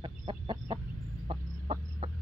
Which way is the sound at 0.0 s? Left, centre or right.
Centre.